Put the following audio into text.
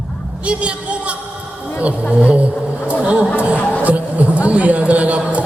นี่เมียกูอ่ะ โอ้โห จะหึงเมียกันแล้วครับ